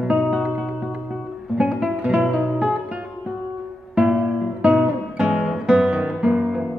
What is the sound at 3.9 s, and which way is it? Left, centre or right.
Music, centre.